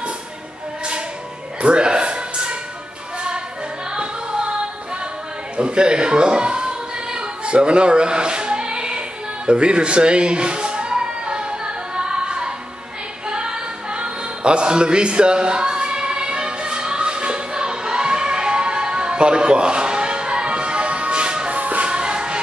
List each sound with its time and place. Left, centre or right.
1.6 s a sound: right
3.9 s music: right
5.6 s a sound: right
9.5 s music: right
21.5 s music: right
21.8 s music: right